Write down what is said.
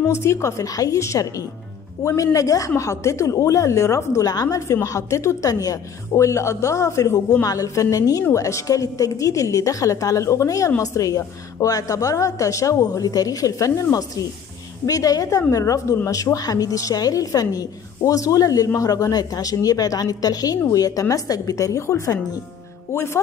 الموسيقى في الحي الشرقي. ومن نجاح محطته الأولى لرفضه العمل في محطته الثانية، واللي قضاها في الهجوم على الفنانين وأشكال التجديد اللي دخلت على الأغنية المصرية واعتبرها تشوه لتاريخ الفن المصري، بداية من رفضه المشروع حميد الشاعري الفني وصولا للمهرجانات عشان يبعد عن التلحين ويتمسك بتاريخه الفني.